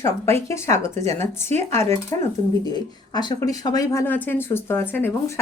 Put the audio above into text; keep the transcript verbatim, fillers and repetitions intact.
সবাইকে স্বাগত জানাচ্ছি আরও একটা নতুন ভিডিওয়। আশা করি সবাই ভালো আছেন, সুস্থ আছেন এবং।